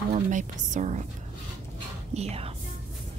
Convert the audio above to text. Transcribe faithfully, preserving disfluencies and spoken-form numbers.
Warm maple syrup. Yeah.